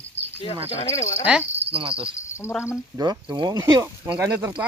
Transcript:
Iya, jangan ini, Eh? 600. Murah men. Yo, wong yo, makanya tertarik.